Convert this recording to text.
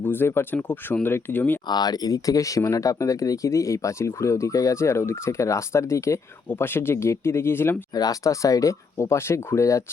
বুঝতেই পারছেন খুব সুন্দর একটি জমি। আর এদিক থেকে সীমানাটা আপনাদেরকে দেখিয়ে দিই, এই পাঁচিল ঘুরে ওদিকে গেছে, আর ওদিক থেকে রাস্তার দিকে ওপাশের যে গেটটি দেখিয়েছিলাম রাস্তার সাইডে ওপাশে ঘুরে যাচ্ছে।